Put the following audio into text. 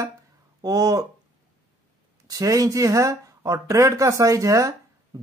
वो 6 इंची है और ट्रेड का साइज है।